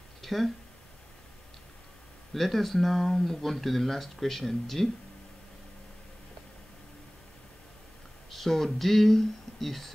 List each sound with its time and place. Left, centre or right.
0.2 s a sound: centre
2.3 s speech: centre
8.3 s speech: centre